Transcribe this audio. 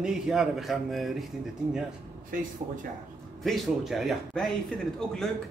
9 jaar en we gaan richting de 10 jaar. Feest volgend jaar. Feest volgend jaar, ja. Wij vinden het ook leuk.